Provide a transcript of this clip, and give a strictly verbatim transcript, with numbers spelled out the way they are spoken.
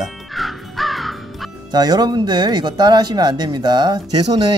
자, 여러분들 이거 따라 하시면 안 됩니다. 제 손은.